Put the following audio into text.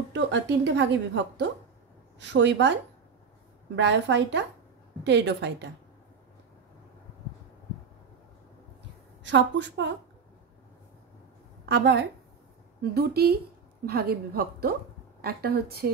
তিনটে ভাগে বিভক্ত, শৈবাল, ব্রায়োফাইটা, টেরিডোফাইটা। সপুষ্পক আবার দুটি ভাগে বিভক্ত, একটা হচ্ছে